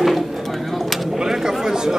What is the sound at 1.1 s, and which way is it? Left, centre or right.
Chatter, centre.